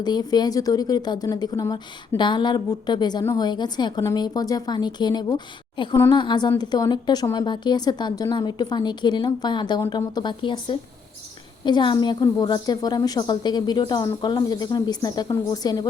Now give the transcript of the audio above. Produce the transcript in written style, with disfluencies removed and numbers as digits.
দিয়ে পেঁয়াজও তৈরি করি, তার জন্য দেখুন আমার ডাল আর বুটটা ভেজানো হয়ে গেছে। এখন আমি এই পর্যায়ে পানি খেয়ে নেব। এখনও না আজান দিতে অনেকটা সময় বাকি আছে, তার জন্য আমি একটু পানি খেয়ে নিলাম, প্রায় আধা ঘন্টার মতো বাকি আছে। এই যে আমি এখন ভোর রাত্রের পর আমি সকাল থেকে ভিডিওটা অন করলাম। এই যে দেখুন বিছনাটা এখন গুছিয়ে নেব।